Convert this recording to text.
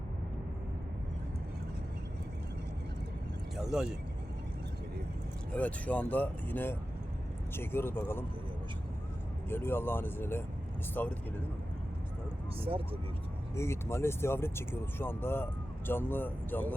Geldi hacı. Geliyor. Evet, şu anda yine çekiyoruz bakalım. Geliyor başkanım. Geliyor Allah'ın izniyle. İstavrit geliyor değil mi? İstavrit mi? Sert büyük ihtimal. Büyük ihtimalle istavrit çekiyoruz şu anda canlı canlı.